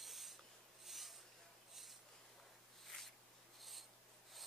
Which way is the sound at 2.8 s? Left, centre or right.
Centre.